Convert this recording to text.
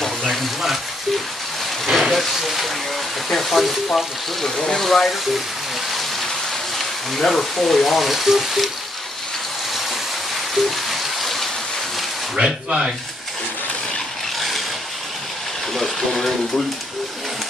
Seconds left. I can't find the spot in the trigger at all. You have a rider? I'm never fully on it. Red flag. Somebody's going around in blue.